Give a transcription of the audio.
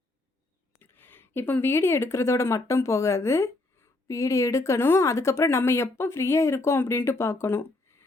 இப்போ வீடியோ எடுக்கிறதோட மட்டும் போகாது, வீடியோ எடுக்கணும், அதுக்கப்புறம் நம்ம எப்போ ஃப்ரீயாக இருக்கோம் அப்படின்ட்டு பார்க்கணும்.